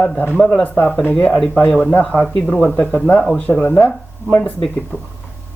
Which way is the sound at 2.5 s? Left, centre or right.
Left.